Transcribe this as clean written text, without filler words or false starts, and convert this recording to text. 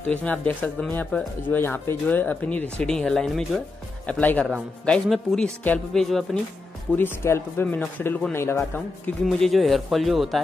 तो इसमें आप देख सकते हैं मैं यहाँ पर जो है यहाँ पे जो है अपनी receding hair line में जो है अप्लाई कर रहा हूँ। गाइस मैं पूरी स्कैल्प पे जो अपनी पूरी स्कैल्प पे मिनोक्सिडिल को नहीं लगाता हूँ, क्योंकि मुझे जो हेयर फॉल जो होता है।